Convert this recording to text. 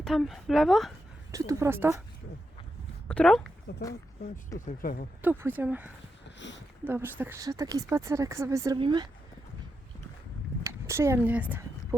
Tam w lewo? Czy tu prosto? Którą? No to jest tutaj w lewo. Tu pójdziemy. Dobrze, także taki spacerek sobie zrobimy. Przyjemnie jest.